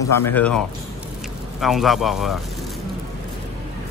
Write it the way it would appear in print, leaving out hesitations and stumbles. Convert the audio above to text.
茶没喝吼，那红茶不好喝啊。